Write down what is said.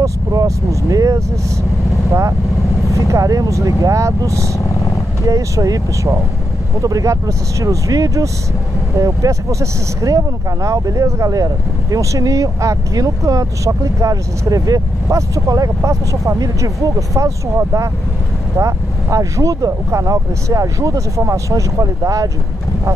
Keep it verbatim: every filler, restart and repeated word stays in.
Nos próximos meses, tá? Ficaremos ligados. E é isso aí, pessoal. Muito obrigado por assistir os vídeos. Eu peço que você se inscreva no canal, beleza, galera? Tem um sininho aqui no canto, só clicar, já se inscrever. Passa pro seu colega, passa pra sua família, divulga, faz isso rodar, tá? Ajuda o canal a crescer, ajuda as informações de qualidade a